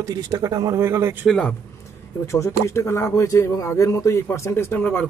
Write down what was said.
30 টাকাটা আমার হয়ে গেল অ্যাকচুয়ালি লাভ। এবার 630 টাকা লাভ হয়েছে এবং আগের মতোই এই পার্সেন্টেজটা আমরা বার।